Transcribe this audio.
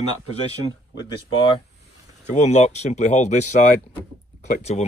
In that position with this bar. To unlock, simply hold this side, click to unlock.